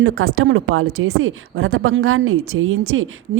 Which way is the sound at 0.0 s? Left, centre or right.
Right.